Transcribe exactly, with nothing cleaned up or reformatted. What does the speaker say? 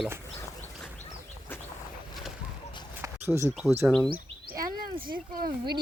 શું શીખવું ચેનલનું? ચેનલ શીખવું.